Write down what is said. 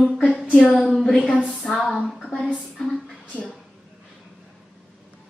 Kecil memberikan salam kepada si anak kecil.